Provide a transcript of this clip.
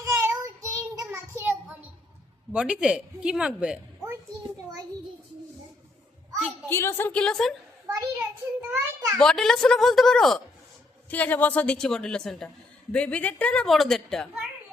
বডিতে কি মাখবে? কি লোশন? কি লোশন? বডি লোশনও বলতে পারো? ঠিক আছে, বসো, দিচ্ছি বডি লোশনটা। বেবিদেরটা না বড়দেরটা?